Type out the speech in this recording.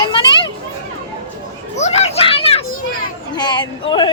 মানে হ্যাঁ।